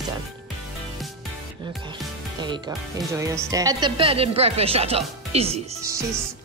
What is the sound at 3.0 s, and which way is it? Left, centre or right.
A woman's voice, centre.